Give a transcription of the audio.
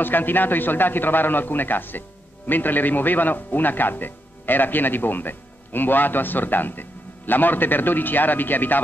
Scantinato i soldati trovarono alcune casse. Mentre le rimuovevano, una cadde. Era piena di bombe. Un boato assordante. La morte per 12 arabi che abitavano.